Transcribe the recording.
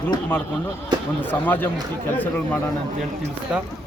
Group ಮಾಡಿಕೊಂಡು ಒಂದು ಸಮಾಜಮುಖಿ ಕೆಲಸಗಳು ಮಾಡೋಣ ಅಂತೇಳಿ ತಿಳಿಸ್ತಾ.